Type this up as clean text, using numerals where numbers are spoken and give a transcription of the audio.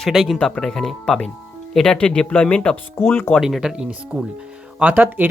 সেটাই কিন্তু আপনারা এখানে পাবেন। এটা একটা deployment of school coordinator in school, অর্থাৎ।